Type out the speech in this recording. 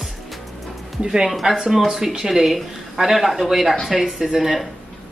Do you think? Add some more sweet chili. I don't like the way that tastes, isn't it?